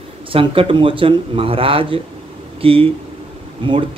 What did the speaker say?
संकट मोचन महाराज की मूर्ति।